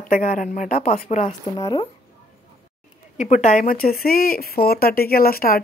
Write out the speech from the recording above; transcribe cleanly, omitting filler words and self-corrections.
అత్తగారు అనమాట పసుపు రాస్తున్నారు. ఇప్పుడు టైం వచ్చేసి 4:30కి అలా స్టార్ట్.